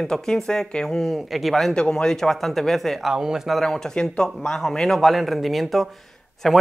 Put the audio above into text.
815, que es un equivalente, como os he dicho bastantes veces, a un Snapdragon 800, más o menos, ¿vale? En rendimiento. Se mueve.